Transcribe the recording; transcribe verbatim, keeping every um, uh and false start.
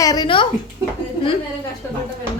റിനു. നേരം കഷ്ടപ്പെട്ട.